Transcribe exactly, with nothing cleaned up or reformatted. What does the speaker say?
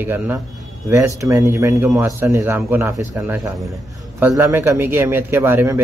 करना, waste management के मुअस्सर निज़ाम को नाफिज करना शामिल है। फजला में कमी की अहमियत के बारे में।